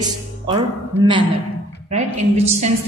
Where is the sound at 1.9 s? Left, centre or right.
Centre.